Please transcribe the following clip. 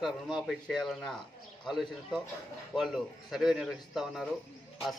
రుణమాఫీ చేయాలన్న ఆలోచనతో వాళ్ళు సర్వే నిర్వహిస్తూ ఉన్నారు. ఆ.